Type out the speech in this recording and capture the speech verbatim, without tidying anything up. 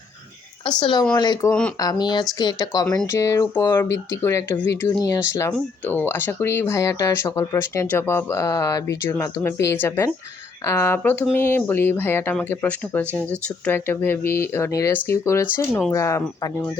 আসসালামু আলাইকুম। আমি আজকে একটা কমেন্টের উপর ভিত্তি করে একটা ভিডিও নিয়ে আসলাম। তো আশা করি ভাইয়াটার সকল প্রশ্নের জবাব ভিডিওর মাধ্যমে পেয়ে যাবেন। প্রথমে বলি, ভাইয়াটা আমাকে প্রশ্ন করেছেন যে ছোট্ট একটা বেবি উনি রেস্কিউ করেছে নোংরা পানির মধ্যে।